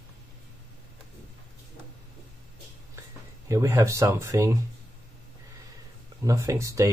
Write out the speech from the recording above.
Here we have something, but nothing stable.